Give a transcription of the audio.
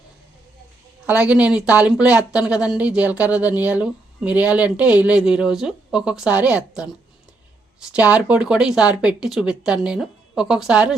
అలాగే నేను ఈ తాలింపులో వేస్తాను కదండి జీలకర్ర, ధనియాలు, మిరియాలు అంటే వేయలేదు ఈరోజు, ఒక్కొక్కసారి వేస్తాను. చారు పొడి కూడా ఈసారి పెట్టి చూపిస్తాను నేను. ఒక్కొక్కసారి.